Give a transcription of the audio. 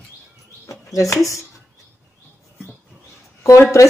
This is cold press.